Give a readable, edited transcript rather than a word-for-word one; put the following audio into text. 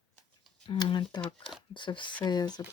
Так, це все я.